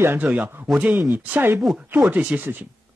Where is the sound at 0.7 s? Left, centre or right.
Right.